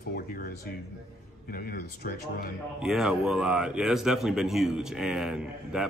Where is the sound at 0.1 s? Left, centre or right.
Left.